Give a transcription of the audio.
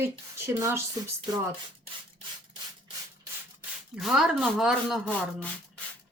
Наш субстрат. Гарно, гарно, гарно.